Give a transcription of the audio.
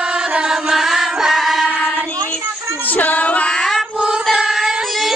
रमा भारी छुआ पुता।